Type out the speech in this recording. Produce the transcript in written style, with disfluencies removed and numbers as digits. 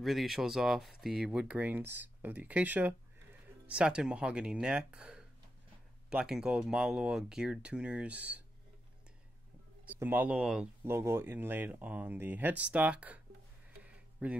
Really shows off the wood grains of the acacia. Satin mahogany neck, black and gold Mauloa geared tuners. The Mauloa logo inlaid on the headstock. Really